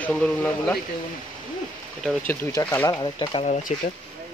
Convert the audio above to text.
সুন্দর ওড়নাগুলা। এটা হচ্ছে দুইটা কালার, আরেকটা কালার আছে এটা।